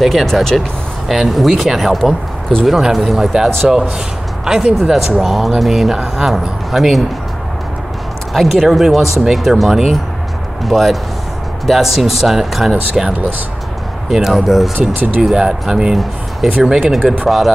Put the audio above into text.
They can't touch it, and we can't help them because we don't have anything like that. So I think that that's wrong. I mean, I don't know. I mean, I get everybody wants to make their money, but that seems kind of scandalous, you know, to do that. I mean, if you're making a good product,